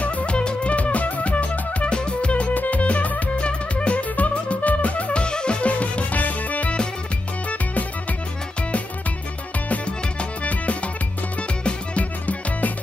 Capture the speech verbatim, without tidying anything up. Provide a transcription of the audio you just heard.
(no speech)